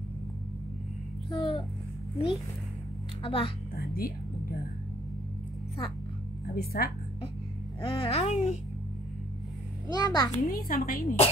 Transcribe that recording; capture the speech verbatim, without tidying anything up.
So, ini apa? Tadi udah. Sa. Habis sa. Eh, eh, apa ini? Ini apa? Ini sama kayak ini.